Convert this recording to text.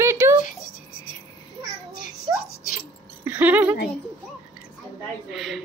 बेटू।